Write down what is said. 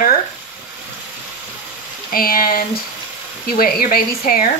And you wet your baby's hair.